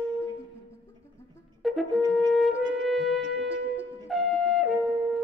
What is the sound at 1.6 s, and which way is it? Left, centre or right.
Brass instrument, centre.